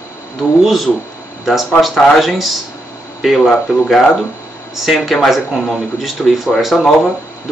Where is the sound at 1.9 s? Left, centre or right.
Centre.